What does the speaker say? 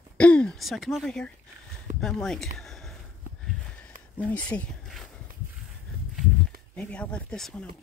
So I come over here and I'm like, let me see. Maybe I left this one open.